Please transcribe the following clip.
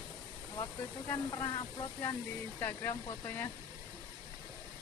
Waktu itu kan pernah upload kan di Instagram fotonya.